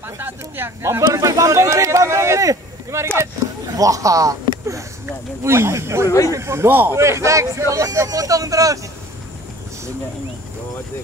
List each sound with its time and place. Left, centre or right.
0.2 s speech: right
1.0 s a man's voice: right
5.4 s speech: right
6.0 s speech: left
6.3 s speech: right